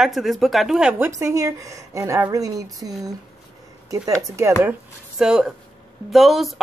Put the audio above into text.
Back to this book. I do have WIPs in here, and I really need to get that together. So those